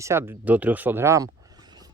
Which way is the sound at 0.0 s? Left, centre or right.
Centre.